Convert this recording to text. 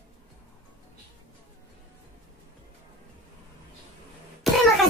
Terima kasih.